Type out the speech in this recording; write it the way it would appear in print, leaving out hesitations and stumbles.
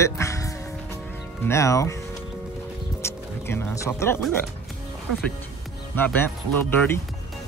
Now I can swap that out. Look at that. Perfect. Not bent, a little dirty.